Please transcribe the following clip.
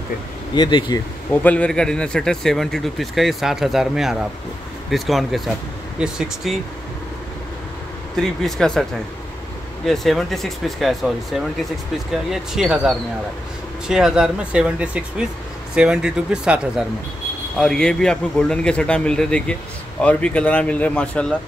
ये देखिए ओपलवेयर का डिनर सेट है 72 पीस का, ये 7,000 में आ रहा आपको डिस्काउंट के साथ। ये 63 पीस का सेट है, ये 76 पीस का है, सॉरी 76 पीस का, ये 6,000 में आ रहा है। 6,000 में 76 पीस, 72 पीस 7,000 में। और ये भी आपको गोल्डन के सेटा मिल रहे, देखिए और भी कलर मिल रहे हैं माशाल्लाह।